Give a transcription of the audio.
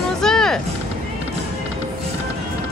Was that?